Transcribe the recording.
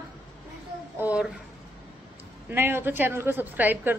और नए हो तो चैनल को सब्सक्राइब कर।